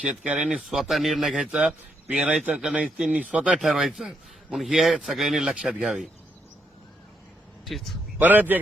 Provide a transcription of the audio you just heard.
शेतकऱ्यांनी स्वतः निर्णय घ्यायचा, पेरायचं का नाही त्यांनी स्वतः ठरवायचं. म्हणून हे सगळ्यांनी लक्षात घ्यावे. परत.